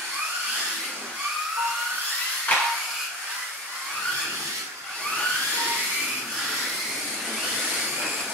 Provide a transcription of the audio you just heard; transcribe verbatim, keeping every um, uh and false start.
(no speech)